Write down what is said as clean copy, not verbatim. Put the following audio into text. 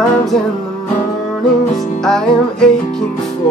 In the mornings I am aching for.